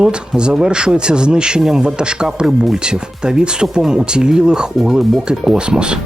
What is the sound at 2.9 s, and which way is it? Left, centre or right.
Speech, centre.